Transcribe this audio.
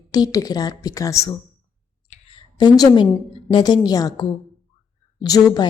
தீட்டுகிறார் Picasso. Benjamin Netanyahu, Joe.